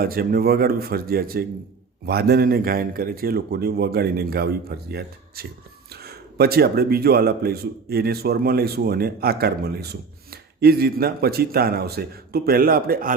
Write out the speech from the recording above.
છે એમને વગાડવી ફરજિયાત છે. વાદન અને ગાયન કરે છે એ લોકોને વગાડીને ગાવી ફરજિયાત છે. પછી આપણે બીજો આલાપ લઈશું, એને સ્વરમાં લઈશું અને આકારમાં લઈશું. એ જ રીતના પછી તાન આવશે. તો પહેલાં આપણે.